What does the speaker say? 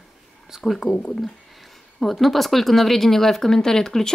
Сколько угодно. Вот. Ну, поскольку на вредине Live комментарий отключен,